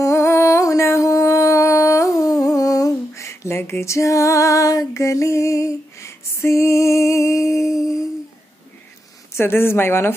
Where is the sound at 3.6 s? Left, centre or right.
Left.